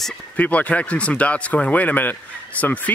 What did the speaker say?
People are connecting some dots going, wait a minute, some